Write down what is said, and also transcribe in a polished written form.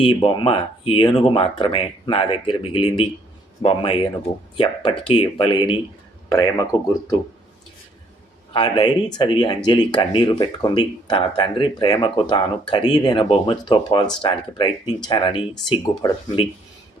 ఈ బొమ్మ ఏనుగు మాత్రమే నా దగ్గర మిగిలింది. బొమ్మ ఏనుగు ఎప్పటికీ ఇవ్వలేని ప్రేమకు గుర్తు. ఆ డైరీ చదివి అంజలి కన్నీరు పెట్టుకుంది. తన తండ్రి ప్రేమకు తాను ఖరీదైన బహుమతితో పోల్చడానికి ప్రయత్నించానని సిగ్గుపడుతుంది.